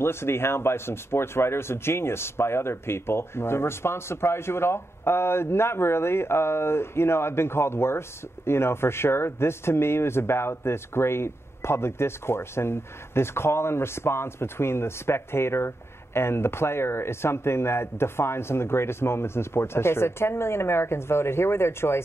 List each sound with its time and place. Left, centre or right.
0.0 s speech: left